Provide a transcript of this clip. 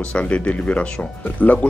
Salle de délibération.